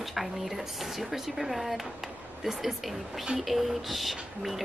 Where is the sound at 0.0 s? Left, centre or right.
Centre.